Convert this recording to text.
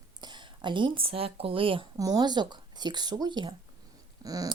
А лінь — це коли мозок фіксує.